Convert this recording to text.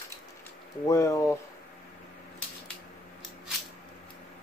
will.